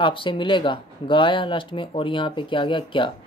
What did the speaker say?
आपसे मिलेगा, गा आया लास्ट में, और यहाँ पे क्या आ गया, क्या।